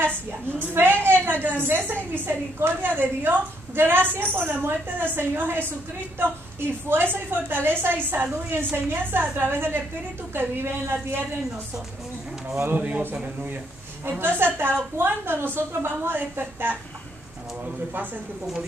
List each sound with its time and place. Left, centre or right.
0.3 s a woman's voice: right
12.7 s a man's voice: right
14.0 s a woman's voice: right